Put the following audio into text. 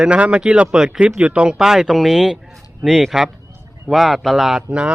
นะฮะเมื่อกี้เราเปิดคลิปอยู่ตรงป้ายตรงนี้นี่ครับ ว่าตลาดน้ำ